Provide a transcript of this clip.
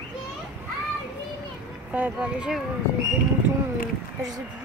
Ouais, pas les chèvres, c'est des moutons, je sais plus.